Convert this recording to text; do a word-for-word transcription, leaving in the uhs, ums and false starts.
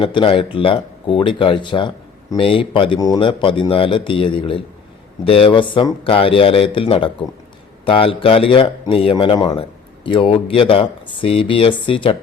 നിയമനത്തിനായിട്ടുള്ള കൂടിക്കാഴ്ച മെയ് പതിമൂന്ന്, പതിനാല് തീയതികളിൽ ദേവസ്വം കാര്യാലയത്തിൽ നടക്കും. താൽക്കാലിക നിയമനമാണ്. യോഗ്യത C B S E.